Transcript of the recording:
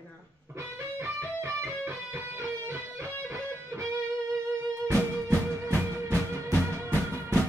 (no speech)